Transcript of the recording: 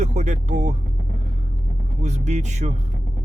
Ходять по узбіччю.